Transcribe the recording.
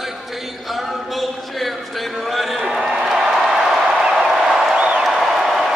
19 Iron Bowl champ standing right here.